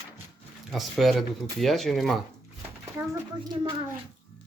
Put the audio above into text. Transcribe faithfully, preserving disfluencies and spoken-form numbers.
А спереду тут є чи нема? Я вже познімала.